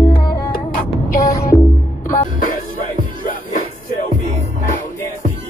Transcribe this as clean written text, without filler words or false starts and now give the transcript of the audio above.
Yeah. That's right, you drop hits. Tell me how nasty.